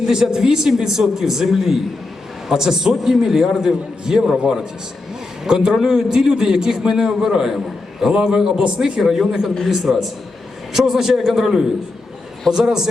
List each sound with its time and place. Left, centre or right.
0.0 s a man's voice: centre
5.5 s a man's voice: centre